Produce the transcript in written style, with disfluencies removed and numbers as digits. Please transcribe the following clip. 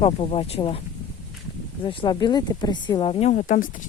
Побачила. Зайшла білити, присіла, а в нього там.